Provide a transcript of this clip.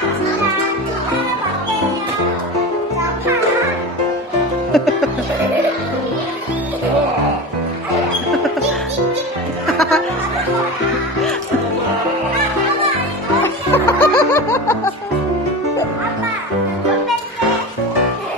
(no speech)